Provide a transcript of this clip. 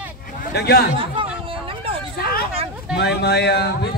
Được chưa? Mời quý.